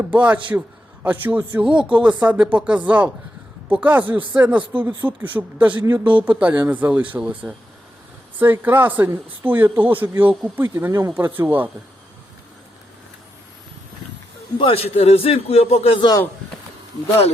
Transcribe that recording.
Бачив, а чого цього колеса не показав. Показую все на 100%, щоб навіть ні одного питання не залишилося. Цей красень стоїть того, щоб його купити і на ньому працювати. Бачите, резинку я показав. Далі.